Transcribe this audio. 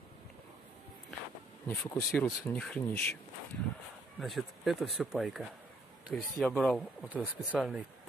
Не фокусируется ни хренище. Значит, это все пайка. То есть я брал вот этот специальный.